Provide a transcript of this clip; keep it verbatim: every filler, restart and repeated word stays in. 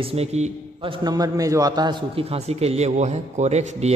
जिसमें कि first number में जो आता है सूखी खांसी के लिए वो है कोरेक्स डी।